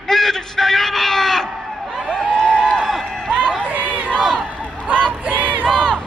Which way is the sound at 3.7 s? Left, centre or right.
Right.